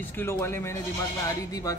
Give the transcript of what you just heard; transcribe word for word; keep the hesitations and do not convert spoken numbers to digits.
बीस किलो वाले मैंने दिमाग में आ रही थी बात।